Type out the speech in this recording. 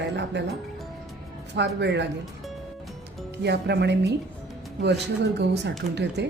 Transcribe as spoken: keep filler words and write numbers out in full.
आपल्याला फार वेळ लागेल. याप्रमाणे मी वर्षभर गहू साठवून ठेवते.